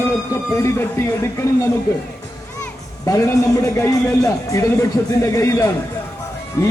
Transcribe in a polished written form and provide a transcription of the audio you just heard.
ഒക്കെ പൊടി തട്ടി എടുക്കണം നമുക്ക്. ഭരണം നമ്മുടെ കയ്യിലല്ല, ഇടതുപക്ഷത്തിന്റെ കയ്യിലാണ്. ഈ